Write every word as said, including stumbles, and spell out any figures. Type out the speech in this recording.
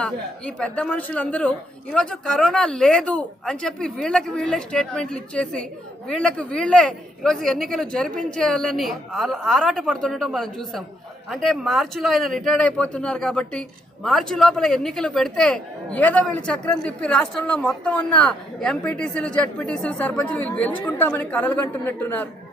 ఈ పెద్ద మనుషులందరూ ఈరోజు కరోనా లేదు అని చెప్పి వీళ్ళకి వీళ్ళే స్టేట్మెంట్లు ఇచ్చేసి వీళ్ళకి వీళ్ళే ఈరోజు ఎన్నికలు జరిపించేయాలని ఆరాట పడుతుండటం మనం చూసాం. అంటే మార్చిలో ఆయన రిటైర్డ్ అయిపోతున్నారు కాబట్టి మార్చి లోపల ఎన్నికలు పెడితే ఏదో వీళ్ళు చక్రం తిప్పి రాష్ట్రంలో మొత్తం ఉన్న ఎంపీటీసీలు, జడ్పీటీసీలు, సర్పంచులు వీళ్ళు గెలుచుకుంటామని కలలు కంటున్నట్టున్నారు.